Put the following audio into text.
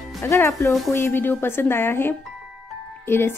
अगर आप लोगों को ये वीडियो पसंद आया है, ये।